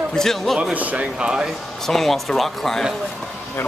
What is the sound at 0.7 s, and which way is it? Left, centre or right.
Speech, right.